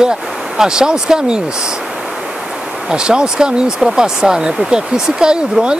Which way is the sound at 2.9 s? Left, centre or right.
Centre.